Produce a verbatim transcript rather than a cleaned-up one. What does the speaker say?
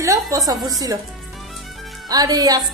পচা পড়ছিল। আরে।